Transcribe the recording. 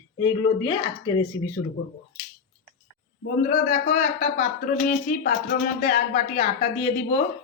এইগুলো দিয়ে আজকে রেসিপি শুরু করব। বন্ধুরা দেখো, একটা পাত্র নিয়েছি, পাত্রর মধ্যে এক বাটি আটা দিয়ে দিব।